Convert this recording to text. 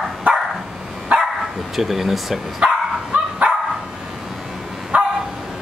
We'll check the inner sac.